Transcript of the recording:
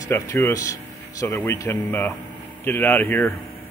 Stuff to us so that we can get it out of here.